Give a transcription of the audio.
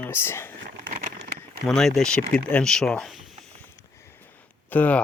Ось. Вона йде ще під НШ. Так.